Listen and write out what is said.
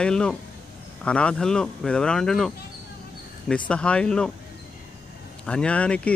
అనాథలను, విధవరాండ్రను, నిస్సహాయులను, అన్యాయానికి.